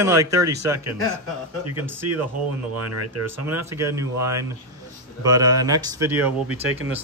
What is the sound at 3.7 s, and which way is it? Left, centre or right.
Speech, centre.